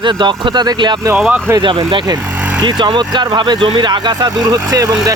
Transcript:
দক্ষতা দেখলে আপনি অবাক হয়ে যাবেন। দেখেন কি চমৎকারভাবে জমির আগাছা দূর হচ্ছে এবং।